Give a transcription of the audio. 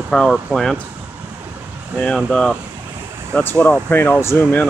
Power plant, and that's what I'll paint. I'll zoom in.